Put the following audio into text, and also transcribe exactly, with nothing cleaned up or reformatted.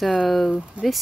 So this